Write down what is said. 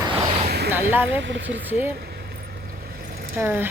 நல்லாவே பிடிச்சிருச்சு.